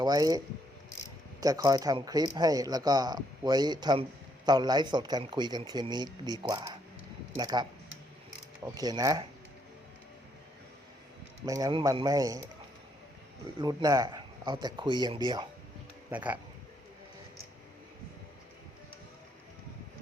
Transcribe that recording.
ไว้ จะคอยทำคลิปให้แล้วก็ไว้ทำตอนไลฟ์สดกันคุยกันคืนนี้ดีกว่า นะครับ โอเคนะ ไม่งั้นมันไม่ รุดหน้าเอาแต่คุยอย่างเดียว นะครับ